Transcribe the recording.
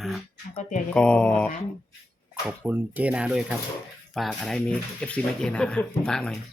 ก็เตี๋ยว ก็ ขอบคุณเจนาด้วยครับ ฝากอะไรมี FC ไหมเจนาฝากหน่อย